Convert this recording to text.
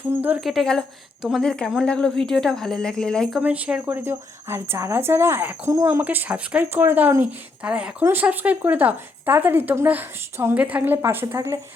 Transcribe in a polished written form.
সুন্দর কেটে গেল। তোমাদের কেমন লাগলো ভিডিওটা? ভালো লাগলে like, comment, share করে দিও। আর যারা যারা এখনও আমাকে সাবস্ক্রাইব করে দাওনি, তারা এখনও সাবস্ক্রাইব করে দাও তাড়াতাড়ি। তোমরা সঙ্গে থাকলে, পাশে থাকলে।